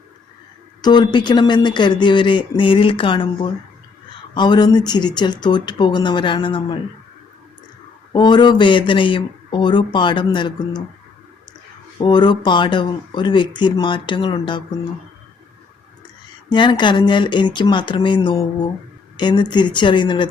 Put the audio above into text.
തോൽപ്പിക്കണമെന്ന് കരുതിയവരെ നേരിൽ കാണുമ്പോൾ അവരൊന്ന് ചിരിച്ചാൽ തോറ്റുപോകുന്നവരാണ് നമ്മൾ. ഓരോ വേദനയും ഓരോ പാഠം നൽകുന്നു. ഓരോ പാഠവും ഒരു വ്യക്തിയിൽ മാറ്റങ്ങൾ ഉണ്ടാക്കുന്നു. ഞാൻ കരഞ്ഞാൽ എനിക്ക് മാത്രമേ നോവൂ എന്ന് തിരിച്ചറിയുന്നിടത്ത്.